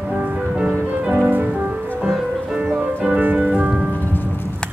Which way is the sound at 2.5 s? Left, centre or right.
Centre.